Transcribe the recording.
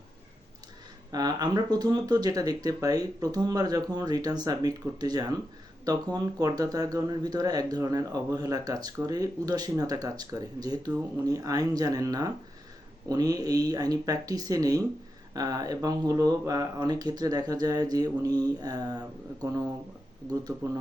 আমরা প্রথমত যেটা দেখতে পাই, প্রথমবার যখন রিটার্ন সাবমিট করতে যান তখন করদাতাগণের ভিতরে এক ধরনের অবহেলা কাজ করে, উদাসীনতা কাজ করে। যেহেতু উনি আইন জানেন না, উনি এই আইনি প্র্যাকটিসে নেই, এবং হলো অনেক ক্ষেত্রে দেখা যায় যে উনি কোনো গুরুত্বপূর্ণ।